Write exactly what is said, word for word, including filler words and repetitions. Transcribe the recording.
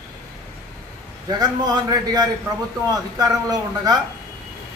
జగన్మోహన్ రెడ్డి గారి ప్రభుత్వం అధికారంలో ఉండగా.